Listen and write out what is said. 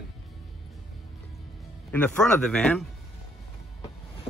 In the front of the van,